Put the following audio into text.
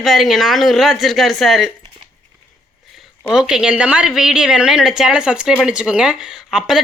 பாருங்க, 400 ரூபா வச்சுருக்காரு சார். ஓகேங்க, இந்த மாதிரி வீடியோ வேணும்னா என்னோட சேனலை சப்ஸ்கிரைப் பண்ணி வச்சுக்கோங்க. அப்போ தான்.